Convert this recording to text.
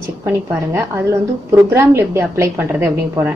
Check பண்ணி பாருங்கள். அதில் வந்து ப்ரோக்ராமில் எப்படி அப்ளை பண்ணுறது அப்படின்னு போகிறேன்.